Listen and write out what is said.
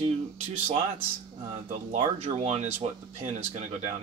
Two slots. The larger one is what the pin is going to go down.